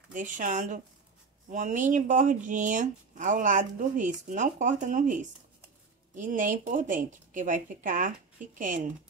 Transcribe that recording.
Deixando uma mini bordinha ao lado do risco. Não corta no risco. E nem por dentro, porque vai ficar pequeno.